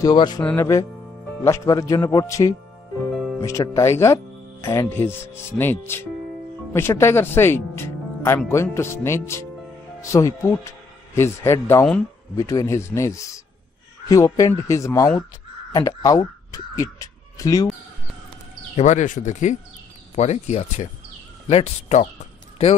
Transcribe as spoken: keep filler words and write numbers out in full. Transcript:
দ্বিতীয়বার শুনে নেবে। লাস্টবারের জন্য পড়ছি। Mister Tiger and his sneeze. Mister Tiger said, "I am going to sneeze." So he put his head down between his knees. He opened his mouth and out it flew. এবারে এসে দেখি পরে কি আছে। Let's talk.